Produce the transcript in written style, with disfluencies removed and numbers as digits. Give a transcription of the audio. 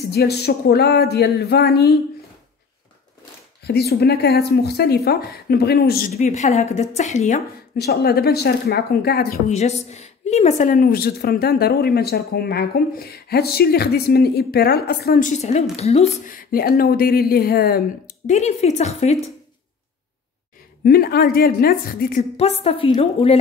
ديال الشوكولا، ديال ال vanille، خديتو بنكهات مختلفة. نبغي نوجد به بحال هكذا التحلية ان شاء الله. دابا نشارك معكم كاع هاد الحويجات اللي مثلا نوجد في رمضان، ضروري ما نشاركهم معكم. هادشي اللي خديت من ايبيرال، أصلا مشيت على ود اللوز لأنه دايرين فيه تخفيض. من الدي البنات خديت الباستا فيلو ولا.